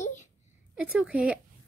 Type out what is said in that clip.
It's okay.